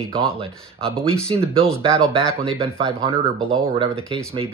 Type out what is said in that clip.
Gauntlet. But we've seen the Bills battle back when they've been 500 or below or whatever the case may be.